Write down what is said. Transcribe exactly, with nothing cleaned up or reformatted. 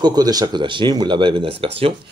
Kodesh HaKodashim, où là-bas il y avait une aspersion.